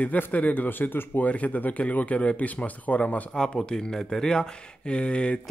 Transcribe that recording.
Τη δεύτερη έκδοσή τους που έρχεται εδώ και λίγο καιρό επίσημα στη χώρα μας από την εταιρεία.